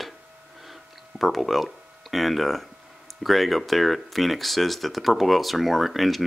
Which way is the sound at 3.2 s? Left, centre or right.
Centre.